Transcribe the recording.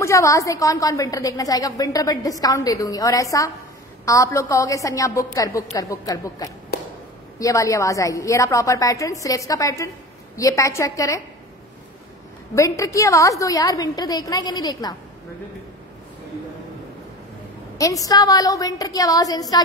मुझे आवाज दे, कौन कौन विंटर देखना चाहेगा? विंटर पर डिस्काउंट दे दूंगी। और ऐसा आप लोग कहोगे सनिया बुक कर बुक कर बुक कर बुक कर, ये वाली आवाज आएगी। ये रहा proper pattern, sleeves का पैटर्न, ये पैच चेक करें। विंटर की आवाज दो यार, विंटर देखना है कि नहीं देखना? इंस्टा वालों विंटर की आवाज इंस्टा।